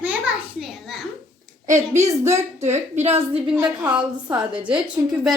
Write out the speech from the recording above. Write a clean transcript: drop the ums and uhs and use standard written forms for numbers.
Başlayalım. Evet, biz döktük. Biraz dibinde kaldı sadece. Çünkü